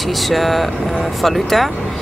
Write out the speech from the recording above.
Russische valuta.